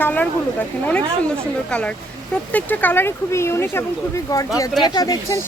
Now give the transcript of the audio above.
কালারগুলো দেখেন, অনেক সুন্দর সুন্দর কালার, প্রত্যেকটা কালারই খুবই ইউনিক এবং খুবই গর্জিয়াস। যেটা দেখছেন।